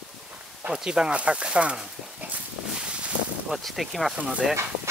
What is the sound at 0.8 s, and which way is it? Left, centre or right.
Speech, centre.